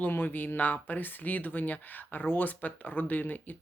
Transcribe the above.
Війна, переслідування, розпад родини і